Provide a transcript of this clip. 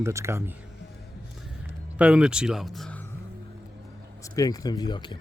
Deczkami. Pełny chill out. Z pięknym widokiem.